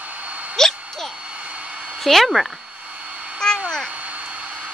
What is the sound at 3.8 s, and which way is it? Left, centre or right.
Hair dryer, right.